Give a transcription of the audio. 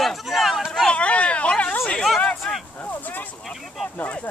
No, it's not.